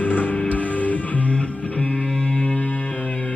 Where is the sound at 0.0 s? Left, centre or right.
Left.